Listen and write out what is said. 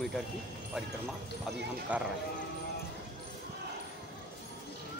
Metre की परिक्रमा अभी हम कर रहे हैं।